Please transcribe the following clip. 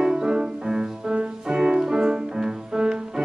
(no speech)